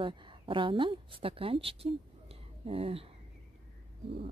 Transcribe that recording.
Рано в стаканчике.